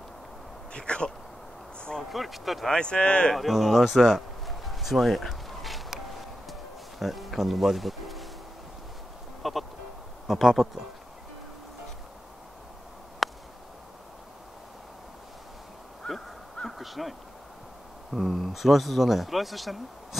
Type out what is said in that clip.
でかっ。あ、距離ぴったりだ。ナイス。うん、ナイス。一番いい。はい、カンのバーディーパット。パーパット。あ、パーパットだ。え、フックしない？うん、スライスだね。スライスしてない？